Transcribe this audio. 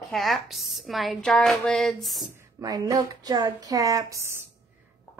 Caps, my jar lids, my milk jug caps.